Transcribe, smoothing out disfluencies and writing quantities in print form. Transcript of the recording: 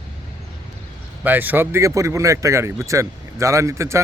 ভাই, সব দিকে পরিপূর্ণ একটা গাড়ি, বুঝছেন? যারা নিতে চান।